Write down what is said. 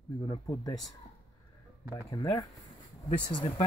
We're gonna put this back in there. This is the